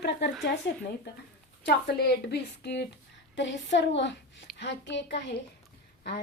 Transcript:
प्रकारचे असे आहेत ना इथं, चॉकलेट, बिस्किट, तर हे सर्व. हा केक आहे.